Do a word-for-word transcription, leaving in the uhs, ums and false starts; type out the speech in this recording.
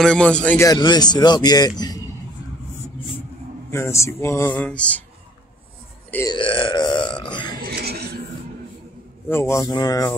They must ain't got it listed up yet. Nancy ones. Yeah. They're walking around.